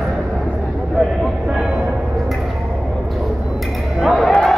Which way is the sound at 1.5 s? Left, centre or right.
Centre.